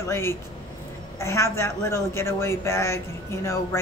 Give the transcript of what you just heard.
Like, I have that little getaway bag, you know,